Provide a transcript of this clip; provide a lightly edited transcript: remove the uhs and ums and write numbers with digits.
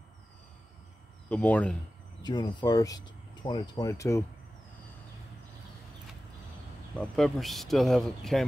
Good morning, June 1st, 2022. My peppers still haven't came